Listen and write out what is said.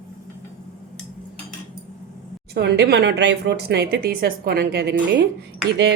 చూడండి, మనం డ్రై ఫ్రూట్స్ని అయితే తీసేసుకున్నాం కదండి. ఇదే.